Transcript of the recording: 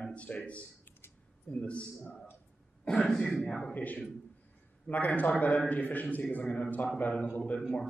United States in this excuse me, application. I'm not going to talk about energy efficiency because I'm going to talk about it in a little bit more.